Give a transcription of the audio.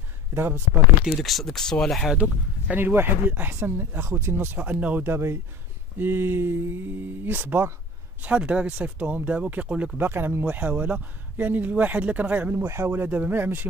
يضرب سباكيتي وديك الصوالح هادوك. يعني الواحد أحسن اخوتي ننصحو انه دابا يصبر. شحال الدراري صيفطوهم دابا وكيقول لك باقي نعمل محاولة. يعني الواحد اللي كان غيعمل محاولة دابا ما يعملش.